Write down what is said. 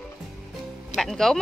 Bạn gấu.